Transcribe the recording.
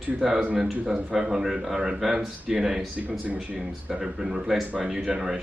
2000 and 2500 are advanced DNA sequencing machines that have been replaced by a new generation.